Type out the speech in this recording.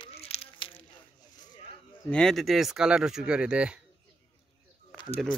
ནས་དེ་དེ་སྐ་ལ་འགྲོ་བཅུག་གི་རེད་དེ། འདི་འགྲོ།